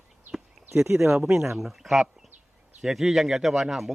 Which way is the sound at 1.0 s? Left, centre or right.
Centre.